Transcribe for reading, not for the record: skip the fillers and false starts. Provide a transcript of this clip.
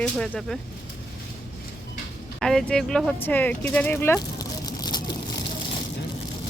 হয়ে যাবে। আর এই যে এগুলো হচ্ছে কি জানি এগুলো?